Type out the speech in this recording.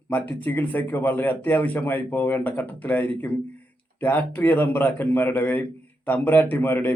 മറ്റ് ചികിത്സയ്ക്കോ വളരെ അത്യാവശ്യമായി പോകേണ്ട ഘട്ടത്തിലായിരിക്കും രാഷ്ട്രീയ തമ്പ്രാക്കന്മാരുടെയും തമ്പ്രാട്ടിമാരുടെയും.